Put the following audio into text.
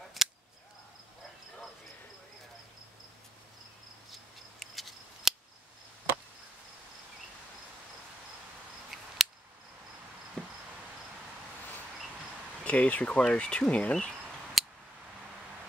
Case requires two hands.